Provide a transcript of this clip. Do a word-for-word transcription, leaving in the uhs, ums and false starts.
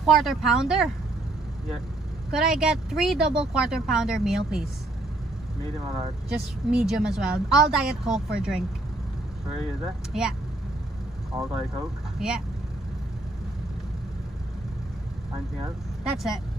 Quarter Pounder? Yeah. Could I get three double Quarter Pounder meal, please? Medium or large? Just medium as well. All Diet Coke for drink. Three, is it? Yeah. All Diet Coke? Yeah. Anything else? That's it.